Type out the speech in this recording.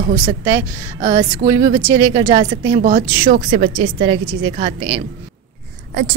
हो सकता है। स्कूल भी बच्चे लेकर जा सकते हैं, बहुत शौक़ से बच्चे इस तरह की चीज़ें खाते हैं। अच्छा।